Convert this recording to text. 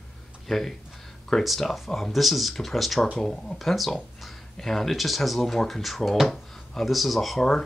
Yay, great stuff. This is compressed charcoal pencil, and it just has a little more control. This is a hard.